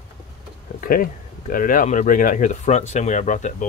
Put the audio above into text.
Okay, got it out. I'm going to bring it out here to the front, same way I brought that bolt.